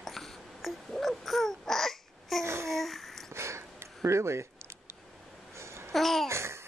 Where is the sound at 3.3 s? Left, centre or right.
Right.